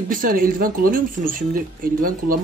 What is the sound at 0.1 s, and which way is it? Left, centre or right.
Speech, right.